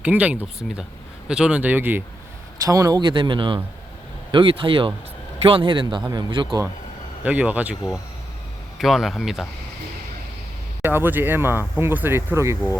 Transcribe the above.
굉장히 높습니다. 그래서 저는 이제 여기 창원에 오게 되면은 여기 타이어 교환해야 된다 하면 무조건 여기 와가지고 교환을 합니다. 아버지 에마 봉고3 트럭이고.